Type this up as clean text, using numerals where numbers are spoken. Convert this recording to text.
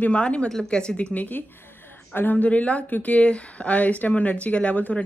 बीमार नहीं मतलब कैसी दिखने की, अल्हम्दुलिल्लाह, क्योंकि इस टाइम एनर्जी का लेवल थोड़ा।